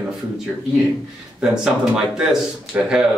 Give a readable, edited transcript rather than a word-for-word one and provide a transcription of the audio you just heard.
The foods you're eating. Then something like this that has